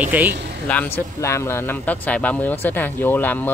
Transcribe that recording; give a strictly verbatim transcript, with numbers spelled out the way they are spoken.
Ký lam xích, lam là năm tấc xài ba mươi mắt xích ha, vô lam mới.